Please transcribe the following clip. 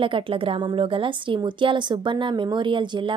కట్ల గ్రామంలో గల శ్రీ ముత్యాల సుబ్బన్న మెమోరియల్ జిల్లా